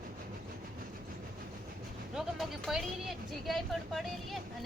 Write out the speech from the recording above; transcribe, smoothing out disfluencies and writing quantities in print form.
રોગે મોગી પડી રહીએ, જગ્યાએ પણ પડી રહીએ. અને.